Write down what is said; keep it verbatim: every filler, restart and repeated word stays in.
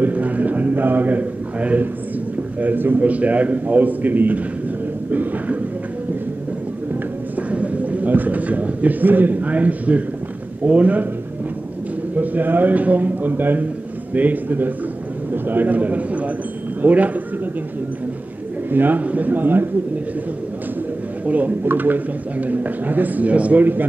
Eine Anlage als äh, zum Verstärken ausgeliehen. Also, ja. Wir spielen jetzt ein Stück ohne Verstärkung und dann das nächste, das verstärken wir dann. Oder? Das Zither-Ding kriegen kann. Ja. Wenn man reintut in den Schlüssel. Oder, oder wo ich sonst anwende. Ah, das, das wollte ich gar